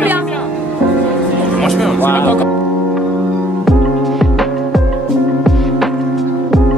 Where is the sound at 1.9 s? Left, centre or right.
Left.